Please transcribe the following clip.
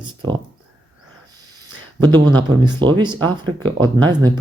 Видобувна промисловість Африки – одна з.